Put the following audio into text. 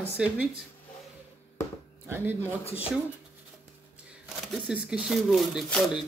Save it. I need more tissue. This is kitchen roll, they call it.